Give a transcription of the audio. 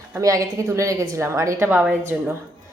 আমি আগে থেকে তুলে রেখেছিলাম। আর এটা বাবাইয়ের জন্য।